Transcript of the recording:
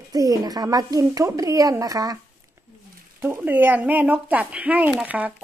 ซีนะคะ มากินทุเรียนนะคะ ทุเรียนแม่นกจัดให้นะคะ